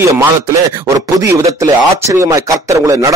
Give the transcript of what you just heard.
மாதத்திலே ஒரு புதிய விதத்திலே ஆச்சரியமாய் கர்த்தர் உங்களை.